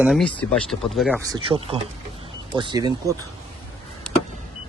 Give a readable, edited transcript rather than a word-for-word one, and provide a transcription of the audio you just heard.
На місці, бачите, по дверях все чітко. Ось є VIN-код.